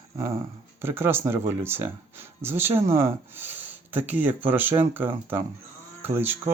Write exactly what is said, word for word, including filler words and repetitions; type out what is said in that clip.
А, прекрасна революція. Звичайно, такі, як Порошенко, там, Кличко.